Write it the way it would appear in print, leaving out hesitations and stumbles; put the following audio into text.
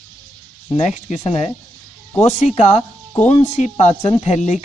Next question है, कोशिका कौन सी पाचन थैली?